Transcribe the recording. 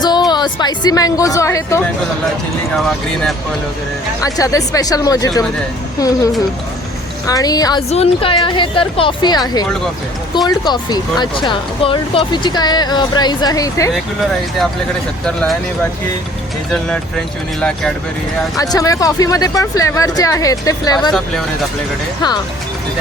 जो spicy mango जो आहे तो? मँगो झाला, चिली गावा, ग्रीन ॲपल वगैरे. अच्छा, ते स्पेशल मोजिटो. मध्ये आहे. आणि अजून काय आहे? तर कॉफी आहे. Cold coffee. Cold coffee. अच्छा, कोल्ड कॉफीची काय प्राइस आहे इथे? रेग्युलर आहे ते आपल्याकडे 70ला आहे आणि बाकी hazelnut, French vanilla, Cadbury हे. अच्छा, म्हणजे कॉफीमध्ये पण फ्लेवर जे आहेत ते फ्लेवर? फ्लेवर आहेत आपल्याकडे.